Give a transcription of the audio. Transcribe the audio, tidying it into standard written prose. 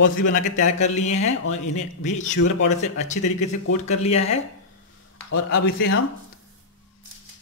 Balls भी बना के तैयार कर लिए हैं और इन्हें भी शुगर पाउडर से अच्छी तरीके से कोट कर लिया है। और अब इसे हम